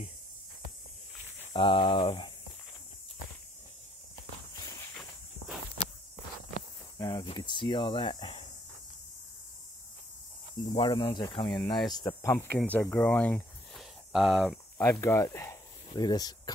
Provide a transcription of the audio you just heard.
I don't know if you could see all that. The watermelons are coming in nice. The pumpkins are growing. I've got, look at this.